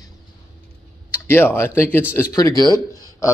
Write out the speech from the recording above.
Yeah, I think it's pretty good.